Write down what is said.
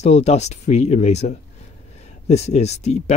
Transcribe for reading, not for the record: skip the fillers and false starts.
Dust-Free Eraser. This is the